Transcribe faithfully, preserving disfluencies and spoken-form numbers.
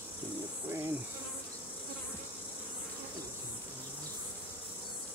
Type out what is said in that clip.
Give me a friend.